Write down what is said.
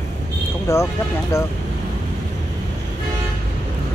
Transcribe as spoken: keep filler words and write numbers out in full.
Cũng được, chấp nhận được.